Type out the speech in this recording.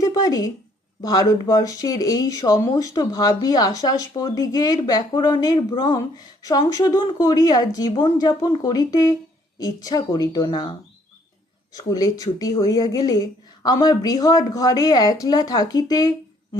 পারি, ভারতবর্ষের এই সমস্ত ভাবী আশাস্পদিগের ব্যাকরণের ভ্রম সংশোধন করিয়া জীবনযাপন করিতে ইচ্ছা করিত না। স্কুলের ছুটি হইয়া গেলে আমার বৃহৎ ঘরে একলা থাকিতে।